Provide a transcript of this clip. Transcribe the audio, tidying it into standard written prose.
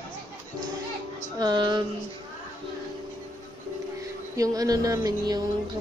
Yung ano namin, yung